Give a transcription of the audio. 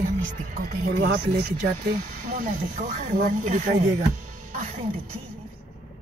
और वहाँ पे लेके जाते हैं, वो आपको दिखाई देगा।